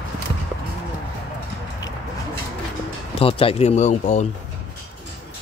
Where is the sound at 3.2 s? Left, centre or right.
Left.